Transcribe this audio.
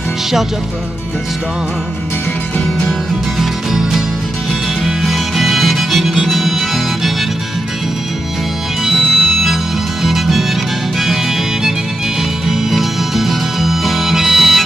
Shelter from the storm.